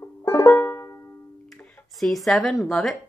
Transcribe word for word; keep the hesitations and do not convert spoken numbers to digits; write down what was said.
C seven, love it.